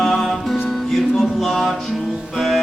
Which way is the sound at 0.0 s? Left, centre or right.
Centre.